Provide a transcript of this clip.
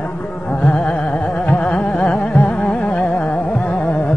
(no speech)